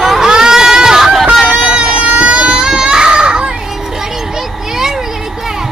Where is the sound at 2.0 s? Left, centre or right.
Right.